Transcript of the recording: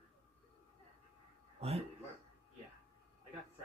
What? Yeah, I got.